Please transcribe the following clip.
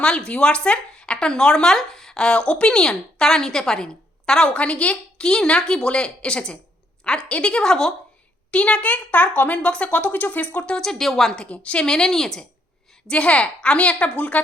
ভিউয়ার্সের একটা normal opinion তারা নিতে পারেনি। তারা ওখানে গিয়ে কি না কি বলে এসেছে। আর এদিকে ভাবো, টিনাকে তার কমেন্ট বক্সে কত কিছু ফেস করতে হচ্ছে ডে ওয়ান থেকে। সে মেনে নিয়েছে যে হ্যাঁ, আমি একটা ভুল কাজ।